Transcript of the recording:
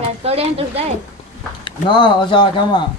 La historia entre ustedes. No, o sea, cama.